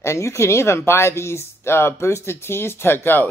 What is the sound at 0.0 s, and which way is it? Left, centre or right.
Speech, left.